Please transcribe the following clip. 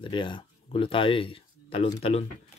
Dali ah. Gulo tayo eh. Talon-talon.